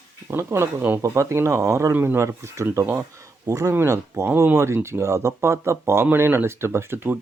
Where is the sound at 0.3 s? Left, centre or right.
Right.